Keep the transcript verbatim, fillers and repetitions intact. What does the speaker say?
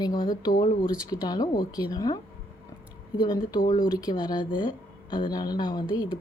நீங்கள் வந்து தோல் உரிச்சிக்கிட்டாலும் ஓகே தான். இது வந்து தோல் உரிக்க வராது, அதனால் நான் வந்து இது.